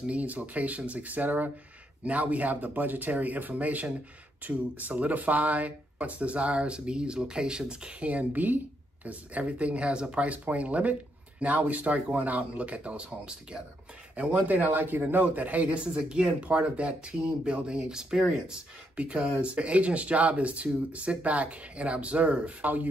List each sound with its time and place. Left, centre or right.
0.0 s speech: right
14.1 s speech: right